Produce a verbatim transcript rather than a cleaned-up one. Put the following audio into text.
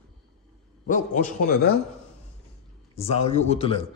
Va oshxonadan zalga o'tiladi.